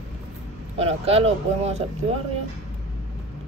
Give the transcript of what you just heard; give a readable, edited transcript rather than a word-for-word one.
Bueno, acá lo podemos desactivar ya.